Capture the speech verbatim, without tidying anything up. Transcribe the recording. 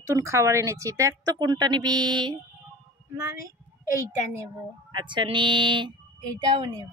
নতুন খাবার এনেছি, দেখ তো কোনটা নিবি। মা, আমি এইটা নেব। আচ্ছা নে। এইটাও নেব।